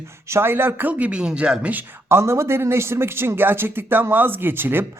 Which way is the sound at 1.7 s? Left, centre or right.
Right.